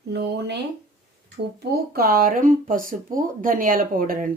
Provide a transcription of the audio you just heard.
నూనె, ఉప్పు, కారం, పసుపు, ధనియాల పౌడర్ అండి.